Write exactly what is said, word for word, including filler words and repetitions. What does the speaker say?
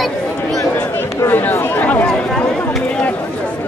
I know.